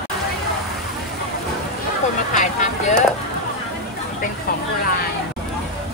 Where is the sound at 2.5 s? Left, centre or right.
Left.